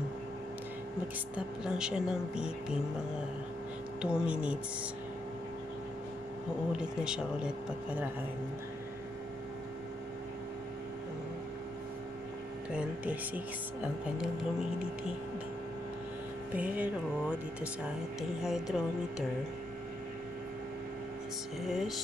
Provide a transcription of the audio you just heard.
Mag-stop lang siya ng beeping mga 2 minutes. Uulit na siya ulit pagkaraan. 26 ang kanyang humidity. Pero dito sa ating hydrometer, it says